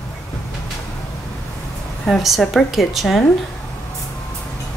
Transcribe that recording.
Have a separate kitchen.